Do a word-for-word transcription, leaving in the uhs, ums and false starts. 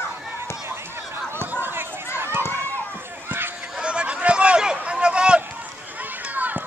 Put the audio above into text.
Andra boll! Andra boll!